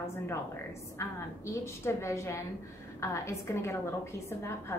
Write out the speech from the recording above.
$1,000. Each division is going to get a little piece of that puzzle.